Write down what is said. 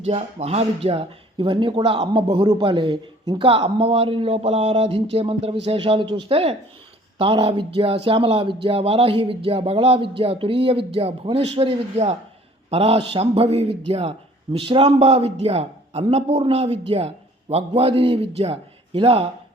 మహావిద్య ఇవన్నీ కూడా అమ్మ బహురూపాలే. ఇంకా అమ్మవారిని లోపల ఆరాధించే మంత్ర విశేషాలు చూస్తే తారా విద్య, శ్యామలా విద్య, వారాహి విద్య, బగళా విద్య, తురీయ విద్య, భువనేశ్వరి విద్య, పరాశాంభవి విద్య, మిశ్రాంబా విద్య, అన్నపూర్ణ విద్య, వాగ్వాదిని విద్య, ఇలా.